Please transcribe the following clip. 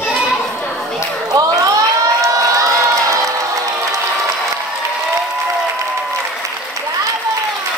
Oh!